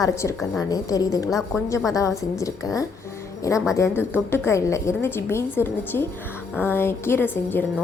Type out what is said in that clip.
அரைச்சிருக்கேன் நான், தெரியுதுங்களா? கொஞ்சமாக தான் செஞ்சுருக்கேன். ஏன்னா மதியானத்துக்கு தொட்டுக்க இல்லை, இருந்துச்சு பீன்ஸ் இருந்துச்சு, கீரை செஞ்சுருந்தோம்.